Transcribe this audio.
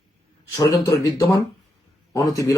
ষড়যন্ত্র বিদ্যমান, অনতি।